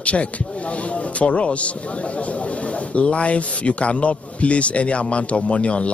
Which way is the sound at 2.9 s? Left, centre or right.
Left.